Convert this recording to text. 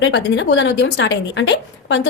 18న భూదానోద్యమం start అయింది. అంటే